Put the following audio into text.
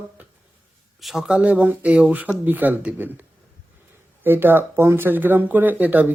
সকালে এবং এই ঔষধ বিকাল দিবেন। এটা 50 গ্রাম করে, এটা।